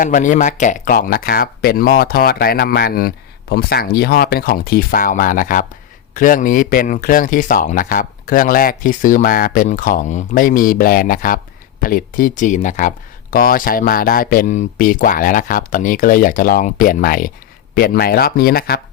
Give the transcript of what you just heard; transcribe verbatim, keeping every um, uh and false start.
วันนี้มาแกะกล่องนะครับ เป็นหม้อทอดไร้น้ำมัน ผมสั่งยี่ห้อเป็นของ Tefal มานะครับ เครื่องนี้เป็นเครื่องที่สองนะครับ เครื่องแรกที่ซื้อมาเป็นของไม่มีแบรนด์นะครับ ผลิตที่จีนนะครับ ก็ใช้มาได้เป็นปีกว่าแล้วนะครับ ตอนนี้ก็เลยอยากจะลองเปลี่ยนใหม่ เปลี่ยนใหม่รอบนี้นะครับ